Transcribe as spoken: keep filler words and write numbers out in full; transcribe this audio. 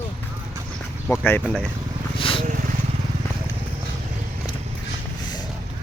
บ่ไกลปานใด